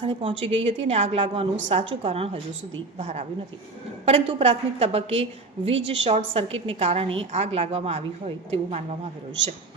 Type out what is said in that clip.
પહોંચી ગઈ હતી અને આગ લાગવાનું સાચું કારણ હજુ સુધી બહાર આવ્યું નથી, પરંતુ પ્રાથમિક તબક્કે વીજ શોર્ટ સર્કિટને કારણે આગ લાગવામાં આવી હોય તેવું માનવામાં આવી રહ્યું છે.